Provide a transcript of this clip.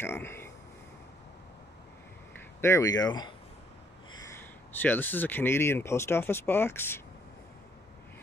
On. There we go. So yeah, this is a Canadian post office box.